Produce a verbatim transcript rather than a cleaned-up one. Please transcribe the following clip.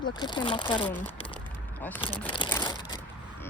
Блакитний макарон. Ось він.